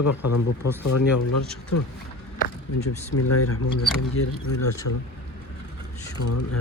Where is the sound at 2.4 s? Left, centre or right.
Left.